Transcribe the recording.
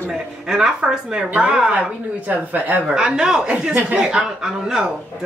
And I first met Rob. And it was like we knew each other forever. I know. It just clicked. I don't know.